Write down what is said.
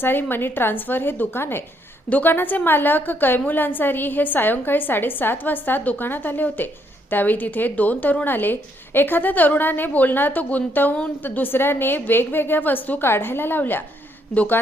अन्सारी मनी transfer हे दुकान आहे. दुकानाचे मालक कैमुल अन्सारी हे सायंकाळी 7:30 वाजता दुकानात आले होते. त्यावेळी तिथे दोन तरुण आले. एखाद्या तरुणाने बोलण्यात गुंतवून दुसऱ्याने वेगवेगळ्या वस्तू काढायला लावल्या. दुकान.